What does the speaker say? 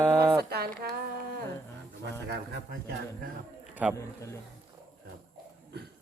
นมัสการค่ะ นมัสการครับพระอาจารย์ครับ ครับ ครับ